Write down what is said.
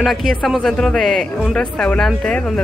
Bueno, aquí estamos dentro de un restaurante donde